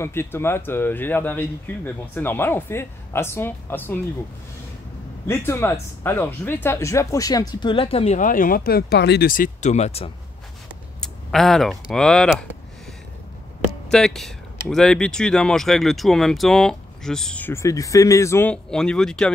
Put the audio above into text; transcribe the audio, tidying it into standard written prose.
Pied de tomate, j'ai l'air d'un ridicule, mais bon, c'est normal, on fait à son niveau. Les tomates, alors je vais approcher un petit peu la caméra et on va parler de ces tomates. Alors, voilà. Tac, vous avez l'habitude, hein, moi je règle tout en même temps. Je fais du fait maison au niveau du caméra.